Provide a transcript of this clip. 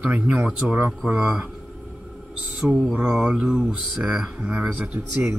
Itt 8 órakor a Soraluce nevezetű cég.